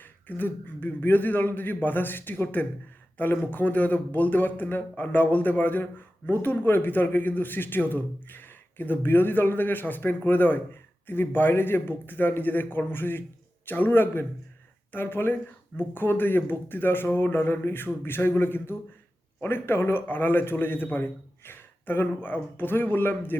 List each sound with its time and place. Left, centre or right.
0.0 s speech: left